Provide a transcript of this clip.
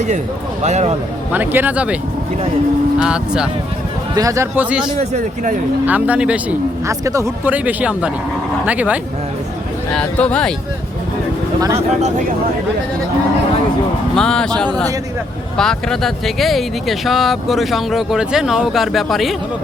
বাজার ভালো। মানে কেনা যাবে? কিনা যাবে। আচ্ছা, 2025 আমদানি বেশি আছে, কিনা যাবে। আমদানি বেশি। আজকে তো হুট করেই বেশি আমদানি নাকি ভাই? হ্যাঁ, বেশি। তো ভাই মানে মাশাআল্লাহ, পাকরাদা থেকে এইদিকে সব গরু সংগ্রহ করেছে নওগাঁর ব্যাপারী।